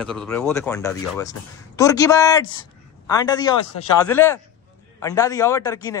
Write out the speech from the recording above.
वो देखो अंडा दिया हुआ इसने, तुर्की बर्ड्स अंडा दिया हुआ, शाजिल है अंडा दिया हुआ टर्की ने।